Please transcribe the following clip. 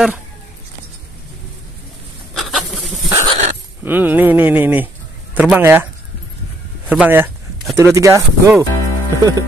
Nih. Terbang ya. Terbang ya. 1, 2, 3, go.